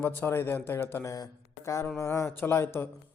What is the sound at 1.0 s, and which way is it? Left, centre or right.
A man's voice, left.